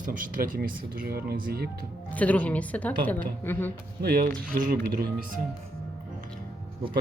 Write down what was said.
Там ще третє місце дуже гарне з Єгипту. Це друге місце, так? Тебе? Так, так. Угу. Ну, я дуже люблю друге місце. Бо